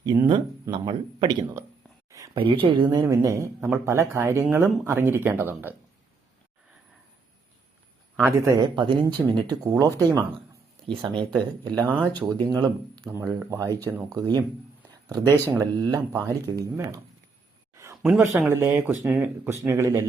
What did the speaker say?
ഇന്ന് നമ്മൾ പഠിക്കുന്നത്. പരീക്ഷ എഴുതുന്നതിന് മുന്നേ നമ്മൾ പല കാര്യങ്ങളും അറിഞ്ഞിരിക്കേണ്ടതുണ്ട്. ആദ്യത്തെ 15 minute cool off ടൈമാണ്. ഈ സമയത്ത് എല്ലാ ചോദ്യങ്ങളും നമ്മൾ വായിച്ചു നോക്കുകയും നിർദ്ദേശങ്ങളെല്ലാം പാലിക്കുകയും വേണം. മുൻവർഷങ്ങളിലെ ക്വസ്റ്റ്യനുകളിലെല്ലാം.